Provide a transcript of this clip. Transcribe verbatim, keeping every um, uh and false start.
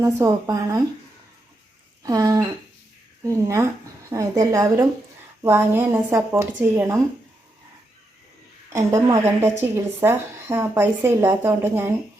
സോപ്പാണ്. പിന്നെ ഇതെല്ലാവരും വാങ്ങി എന്നെ സപ്പോർട്ട് ചെയ്യണം. എന്റെ മകന്റെ ചികിത്സ പൈസ ഇല്ലാത്തതുകൊണ്ട് ഞാൻ.